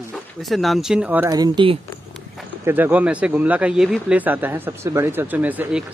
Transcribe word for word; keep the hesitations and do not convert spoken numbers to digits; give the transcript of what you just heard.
वैसे नामचीन और आइडेंटिटी के जगहों में से गुमला का ये भी प्लेस आता है, सबसे बड़े चर्चों में से एक।